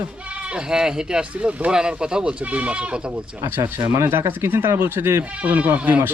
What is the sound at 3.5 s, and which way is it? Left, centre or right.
Speech, right.